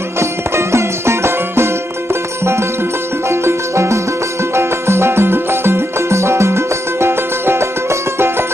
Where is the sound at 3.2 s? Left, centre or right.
Right.